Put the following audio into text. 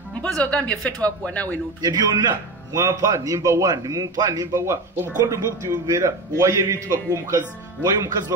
Mpozi ogambye ffe twakuwa naawe n'otu. Ebyonna mwampa nimbawa, nimumpa nimbawa. Obukodo bwe buti bubeera, owayo ebintu bakuwa omukazi, owayo omukazi.